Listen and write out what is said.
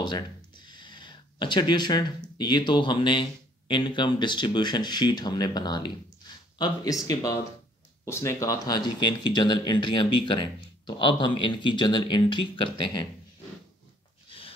अच्छा dear student, ये तो हमने income distribution sheet हमने बना ली। अब इसके बाद उसने कहा था जी कि इनकी जनरल एंट्रियाँ भी करें, तो अब हम इनकी जनरल एंट्री करते हैं।